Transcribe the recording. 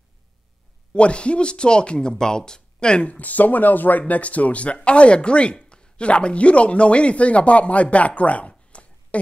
What he was talking about, and someone else right next to him, she said, I agree. She said, I mean, you don't know anything about my background.